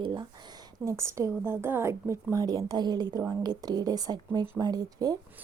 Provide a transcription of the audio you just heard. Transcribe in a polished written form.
Next day ಹೋದಾಗ admit ಮಾಡಿ ಅಂತ ಹೇಳಿದರು. ಹಂಗೆ 3 ಡೇಸ್ ಅಡ್ಮಿಟ್ ಮಾಡಿದ್ವಿ.